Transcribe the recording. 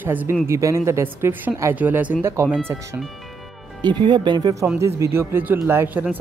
Has been given in the description as well as in the comment section. If you have benefit from this video, please do like, share and